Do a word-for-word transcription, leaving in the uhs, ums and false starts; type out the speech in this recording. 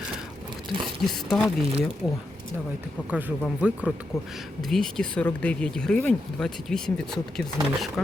Хтось дістав її. О, давайте покажу вам викрутку. двісті сорок дев'ять гривень, двадцять вісім відсотків знижка.